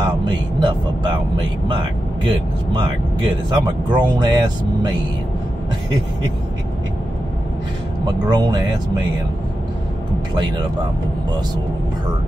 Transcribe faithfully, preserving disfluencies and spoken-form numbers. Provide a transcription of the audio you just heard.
About me. Enough about me. My goodness, my goodness. I'm a grown-ass man. I'm a grown-ass man complaining about my muscle hurt.